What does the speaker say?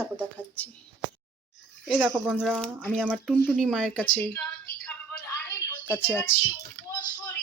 দেখো দেখাচ্ছি। এই দেখো বন্ধুরা, আমি আমার টুনটুনি মায়ের কাছে আছি।